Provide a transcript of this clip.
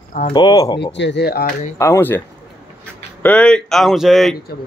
ઓહો. નીચે છે આ રહી. આ શું છે? એ આ શું છે? નીચે.